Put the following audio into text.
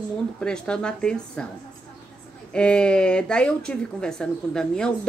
Mundo prestando atenção. Daí eu tive conversando com o Damião.